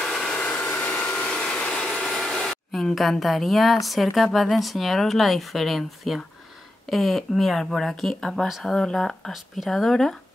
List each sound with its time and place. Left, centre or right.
0.0 s a sound: centre
0.4 s a sound: left
2.9 s a woman's voice: centre
8.5 s speech: centre
8.7 s speech: centre
9.3 s a woman's voice: centre